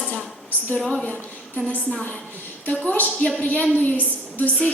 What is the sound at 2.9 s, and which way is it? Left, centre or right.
A woman's voice, left.